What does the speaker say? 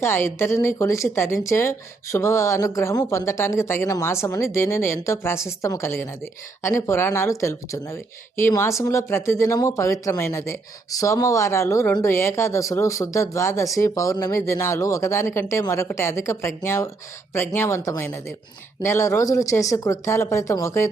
ఆ ఇద్దరిని కొలిచి తరించే శుభ అనుగ్రహము పొందటానికి తగిన మాసమని దీనిని ఎంతో ప్రాశస్తము కలిగినది అని పురాణాలు తెలుపుచున్నవి. ఈ మాసంలో ప్రతిదినము పవిత్రమైనదే. సోమవారాలు, 2 ఏకాదశులు, శుద్ధ ద్వాదశి, పౌర్ణమి దినాలు ఒకదానికంటే మరొకటి అధిక ప్రజ్ఞావంతమైనది. నెల రోజులు చేసే కృత్యాల ఫలితం ఒక.